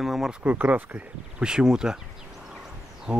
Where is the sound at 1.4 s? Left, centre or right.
Centre.